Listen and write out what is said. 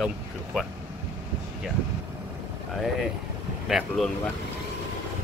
Khử khuẩn. Đấy, đẹp luôn các bác.